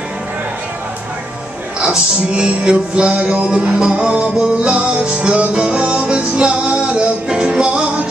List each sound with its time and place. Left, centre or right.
1.8 s music: centre